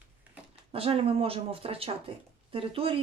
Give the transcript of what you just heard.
На жаль, ми можемо втрачати території.